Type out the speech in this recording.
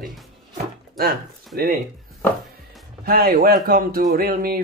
Nah, seperti ini. Hi, welcome to Realme.